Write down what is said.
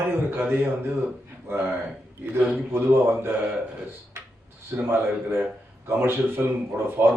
மாதிரி ஒரு கதையை வந்து இது வரைக்கும் பொதுவாக வந்த சினிமாவில் இருக்கிற கமர்ஷியல் ஃபிலிமோட.